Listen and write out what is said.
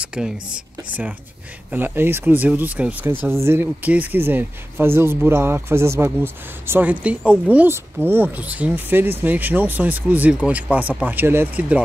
Cães, certo? Ela é exclusiva dos cães, os cães fazerem o que eles quiserem, fazer os buracos, fazer as bagunças. Só que tem alguns pontos que infelizmente não são exclusivos, onde passa a parte elétrica e hidráulica.